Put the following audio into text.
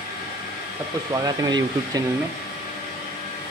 सबको स्वागत है मेरे यूट्यूब चैनल में।